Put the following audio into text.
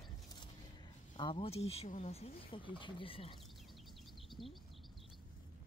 А вот еще у нас, видите, какие чудеса?